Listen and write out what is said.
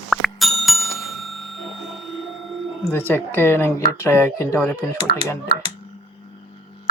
ഇത് ചെക്ക് ചെയ്യണമെങ്കിൽ ട്രാക്കിന്റെ ഓരോ പിൻ ഷോട്ട് കണ്ടേ.